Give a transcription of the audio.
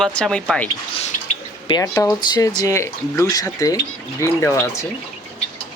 বাচ্চা আমি পাই। পেয়ারটা হচ্ছে যে ব্লুর সাথে গ্রিন দেওয়া আছে।